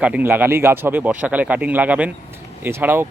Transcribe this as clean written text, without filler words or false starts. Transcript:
Cutting লাগালেই গাছ হবে, বর্ষাকালে কাটিং লাগাবেন। এছাড়াও।